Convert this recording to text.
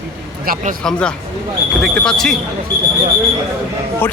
হামজা দেখতে পাচ্ছি।